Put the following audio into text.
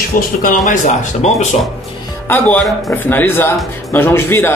Esforço do canal Mais Arte, tá bom, pessoal? Agora, para finalizar, nós vamos virar.